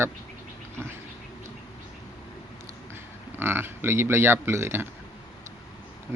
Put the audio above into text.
ครับ ระยิบระยับเลยนะฮะ